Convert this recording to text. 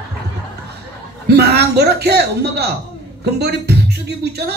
막 뭐라케 엄마가 그 머리 푹 숙이고 있잖아.